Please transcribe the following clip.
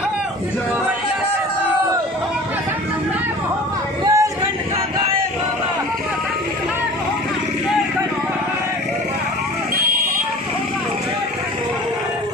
बुंदेलखंड का गायक होगा।